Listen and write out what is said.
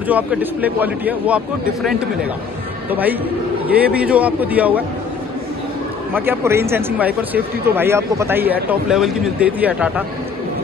जो आपका display quality है वो आपको डिफरेंट मिलेगा। तो भाई ये भी जो आपको दिया हुआ है। बाकी आपको rain sensing wiper, safety तो भाई आपको पता ही है, टॉप लेवल की मिल देती है टाटा।